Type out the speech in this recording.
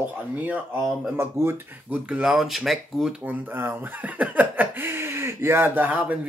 Auch an mir, immer gut, gut gelaunt, schmeckt gut und ja, da haben